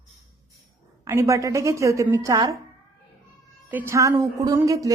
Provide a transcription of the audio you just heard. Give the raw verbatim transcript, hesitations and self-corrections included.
आणि बटाटे घेतले होते मी चार, ते छान उकडून घेतले.